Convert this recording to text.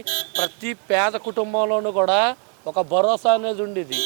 ప్రతి పేద కుటుంబంలోనూ కూడా ఒక భరోసా అనేది ఉండేది.